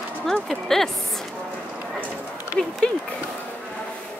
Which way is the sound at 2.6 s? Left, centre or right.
Centre.